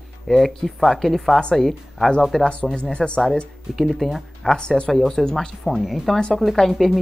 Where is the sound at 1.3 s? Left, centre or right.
Centre.